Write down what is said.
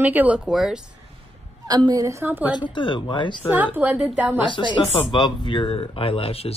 Make it look worse. I mean, it's not blended. What's with the, why is the, It's not blended down my face. What's the stuff above your eyelashes?